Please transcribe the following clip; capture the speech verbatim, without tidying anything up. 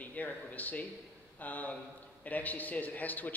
The ERIC with a C. Um, it actually says it has to.